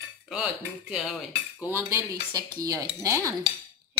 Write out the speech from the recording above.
Olha como que é, olha. Ficou uma delícia aqui, ó, né, Ana?